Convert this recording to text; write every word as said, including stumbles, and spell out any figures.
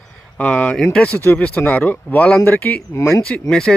Interest చూపిస్తున్నారు. వాళ్ళందరికీ మంచి మెసేజ్.